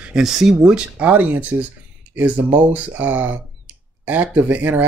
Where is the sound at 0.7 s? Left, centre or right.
Centre.